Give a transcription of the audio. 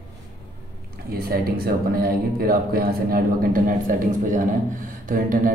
ये सेटिंग से ओपन हो जाएगी। फिर आपको यहाँ से network internet settings पे जाना है। तो इंटरनेट।